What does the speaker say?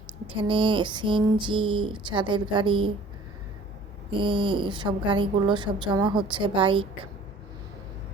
এখানে সিএনজি, চাঁদের গাড়ি, এই সব গাড়িগুলো সব জমা হচ্ছে, বাইক।